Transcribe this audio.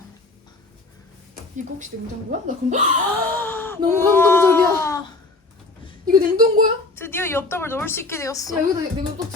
이거 혹시 냉장고야? 나 너무 감동적이야. 이거 냉동고야? 드디어 엽떡을 넣을 수 있게 되었어. 야, 여기다 냉동고.